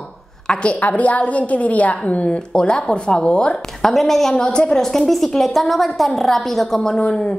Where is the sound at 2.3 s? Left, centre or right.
Centre.